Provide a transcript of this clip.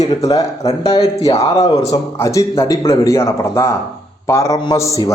இயக்கத்தில் 2006 வருஷம் அஜித் நடிப்பில் வெளியான படம் தான் பரமசிவன்.